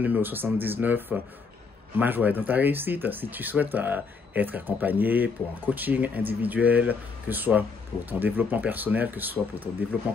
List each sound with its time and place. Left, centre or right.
0.0 s speech: centre